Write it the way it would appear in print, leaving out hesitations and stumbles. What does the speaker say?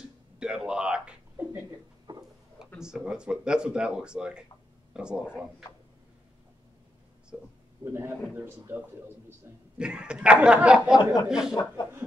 Deadlock. So that's what that looks like. That was a lot of fun. So. Wouldn't have happened if there were some dovetails, I'm just saying.